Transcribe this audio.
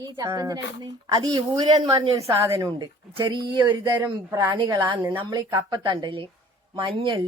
ഈ ചപ്പെന്തിനാ ഇടുന്നേ? അത് ഈ ഊരെന്ന് പറഞ്ഞൊരു സാധനമുണ്ട്, ചെറിയ ഒരു തരം പ്രാണികളാന്ന്. നമ്മൾ ഈ കപ്പത്തണ്ടില് മഞ്ഞൾ.